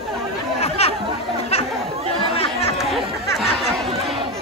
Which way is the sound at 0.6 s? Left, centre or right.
Left.